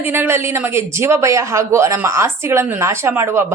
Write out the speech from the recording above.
ದಿನಗಳಲ್ಲಿ ನಮಗೆ ಜೀವ ಭಯ ಹಾಗೂ ನಮ್ಮ ಆಸ್ತಿಗಳನ್ನು ನಾಶ ಮಾಡುವ.